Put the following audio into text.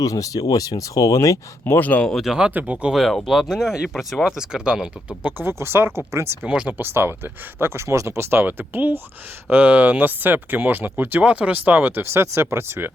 Потужності, ось він схований. Можна одягати бокове обладнання і працювати з карданом. Тобто бокову косарку, в принципі, можна поставити. Також можна поставити плуг, на сцепки можна культиватори ставити, все це працює.